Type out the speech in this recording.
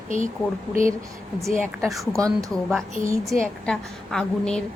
এই কর্পূরের যে একটা সুগন্ধ বা এই যে একটা আগুনের।